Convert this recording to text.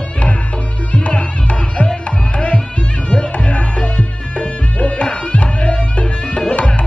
Ya, A E A E, oh ya, oh ya, A E, oh ya.